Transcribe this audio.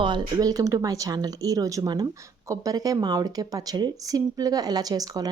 All welcome to my channel. ఈరోజు మనం కొబ్బరికాయ మామిడికాయ పచ్చడి సింపుల్గా ఎలా చేసుకోవాలో.